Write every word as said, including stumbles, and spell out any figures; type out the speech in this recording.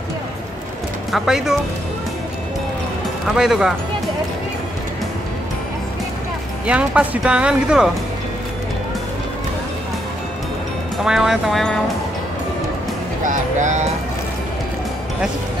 Apa itu? Apa itu, Kak? Ini ada es krim. Es krim, Kak. Yang pas di tangan gitu loh. Temewe, temewe. Juga ada. Es.